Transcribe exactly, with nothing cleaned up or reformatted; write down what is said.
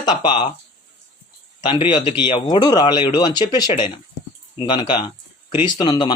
తప్ప తండ్రి వద్దకి ఎవ్వడూ రాలేడు అని చెప్పేశాడు ఆయన. గనుక క్రీస్తునందు.